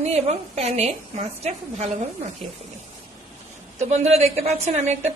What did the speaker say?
এবং প্যানে মাছটা খুব ভালোভাবে মাখিয়ে ফেলি। তো বন্ধুরা দেখতে পাচ্ছেন আমি একটা